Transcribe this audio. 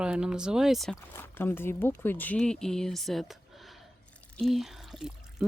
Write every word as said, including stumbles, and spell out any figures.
Правильно називається. Там дві букви G і Z. І.